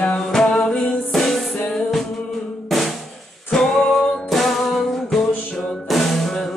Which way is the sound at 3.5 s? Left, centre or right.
Centre.